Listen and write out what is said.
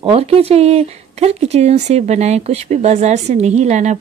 और क्या चाहिए, घर की चीज़ों से बनाएं, कुछ भी बाजार से नहीं लाना।